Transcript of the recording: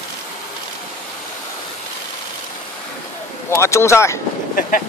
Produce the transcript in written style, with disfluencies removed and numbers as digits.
哇！中晒！